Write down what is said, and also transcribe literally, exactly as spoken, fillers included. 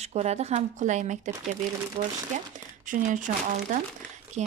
Ko'radi, ham qulay maktabga berib yuborishga. Shuning uchun oldim. Keyin.